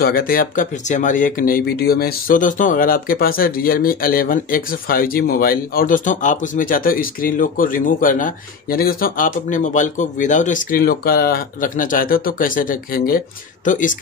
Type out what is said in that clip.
स्वागत है आपका फिर से हमारी एक नई वीडियो में। सो दोस्तों, अगर आपके पास है Realme 11X 5G mobile और दोस्तों आप उसमें चाहते हो स्क्रीन लॉक को रिमूव करना, यानी दोस्तों आप अपने मोबाइल को without screen lock का रखना चाहते हो तो कैसे रखेंगे। तो इसके